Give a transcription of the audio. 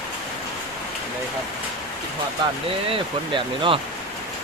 เป็นไงครับ คิดฮอดบ้านเด้ฝนแบบนี้เนาะ